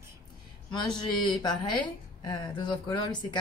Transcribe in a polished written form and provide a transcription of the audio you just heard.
Moi, j'ai pareil, Dose of Color, lui c'est.